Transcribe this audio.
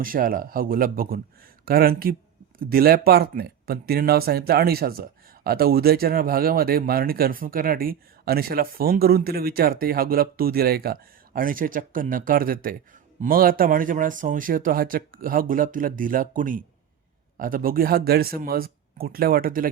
संशय आला हा गुलाब बघून, कारण की दिलाय पार्थने, पण तिने नाव सांगितलं अनिशाचं. आता उद्याच्या भागामध्ये मारणी कन्फर्म करण्यासाठी अनिशाला फोन करून तिला विचारते, हा गुलाब तू दिलाय का? अनिशा चक्क नकार देते. मग आता मारणीच्या मनात संशय येतो, हा गुलाब तिला दिला कोणी? आता बघूया हा गैरसमज कुठल्या वाटत तिला.